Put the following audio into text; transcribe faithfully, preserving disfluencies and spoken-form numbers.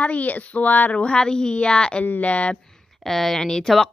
هذه الصور وهذه هي يعني توقع.